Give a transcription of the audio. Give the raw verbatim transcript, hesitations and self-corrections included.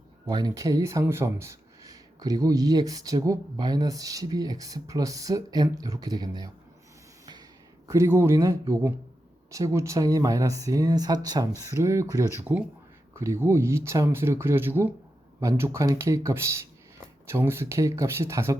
y는 k 상수함수, 그리고 이엑스제곱 마이너스 십이엑스 플러스 n 이렇게 되겠네요. 그리고 우리는 요거 최고차항이 마이너스인 사 차 함수를 그려주고 그리고 이 차 함수를 그려주고 만족하는 k 값이 정수 k 값이 다섯.